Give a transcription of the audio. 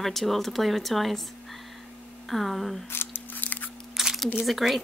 Never too old to play with toys. These are great.